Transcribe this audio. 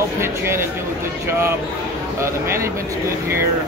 Pitch in and do a good job. The management's good here.